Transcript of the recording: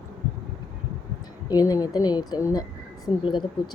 ఈ విధంగా అయితే నేను సింపుల్గా అయితే పూజ.